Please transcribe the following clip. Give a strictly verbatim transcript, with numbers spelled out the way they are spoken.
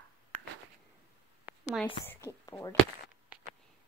My skateboard.